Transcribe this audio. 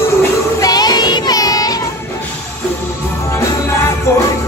Baby.